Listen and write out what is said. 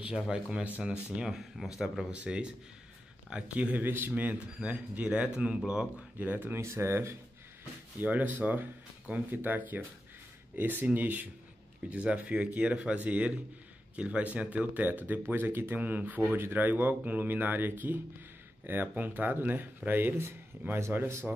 Já vai começando assim, ó, mostrar pra vocês. Aqui o revestimento, né? Direto num bloco, direto no ICF. E olha só como que tá aqui, ó. Esse nicho. O desafio aqui era fazer ele, que ele vai ser até o teto. Depois aqui tem um forro de drywall com luminária aqui, apontado, né, pra eles. Mas olha só.